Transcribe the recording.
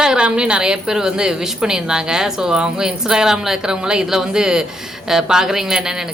இன்ஸ்டாகிராம்லேயும் நிறைய பேர் வந்து விஷ் பண்ணியிருந்தாங்க. ஸோ அவங்க இன்ஸ்டாகிராமில் இருக்கிறவங்களாம் இதில் வந்து பார்க்குறீங்களா என்னென்னு எனக்கு.